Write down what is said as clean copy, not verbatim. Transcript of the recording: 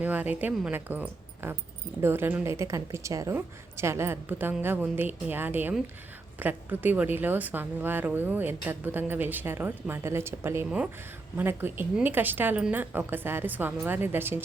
స్వామివారైతే మనకు డోర్ల నుండి అయితే కనిపించారు. చాలా అద్భుతంగా ఉంది ఈ ఆలయం. ప్రకృతి ఒడిలో స్వామివారు ఎంత అద్భుతంగా వెలిశారో మాటలో చెప్పలేము. మనకు ఎన్ని కష్టాలున్నా ఒకసారి స్వామివారిని దర్శించ.